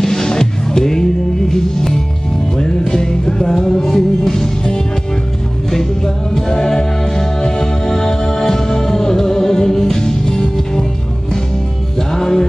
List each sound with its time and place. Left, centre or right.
0.0 s music: centre
6.3 s music: centre
12.1 s music: centre